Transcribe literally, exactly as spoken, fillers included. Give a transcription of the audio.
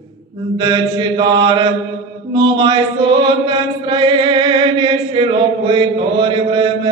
Deci, dar nu mai suntem străini și locuitori.